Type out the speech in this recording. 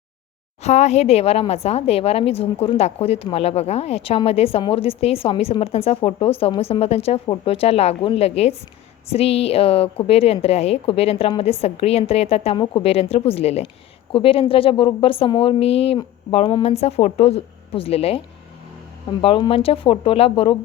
हा आहे देवारा माझा. देवारा मी झूम करून दाखवते तुम्हाला बघा. ह्याच्यामध्ये समोर दिसते स्वामी समर्थांचा फोटो. स्वामी समर्थांच्या फोटोच्या लागून लगेच श्री कुबेर यंत्र आहे. कुबेर यंत्रामध्ये सगळी यंत्र येतात, त्यामुळे कुबेर यंत्र पुजलेलं आहे. कुबेर यंत्राच्या बरोबर समोर मी बाळूमामांचा फोटो पुजलेला आहे. बाळूमामांच्या फोटोला बरोबर.